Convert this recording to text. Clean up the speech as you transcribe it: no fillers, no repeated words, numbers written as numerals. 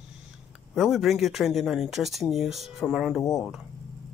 Where we bring you trending and interesting news from around the world.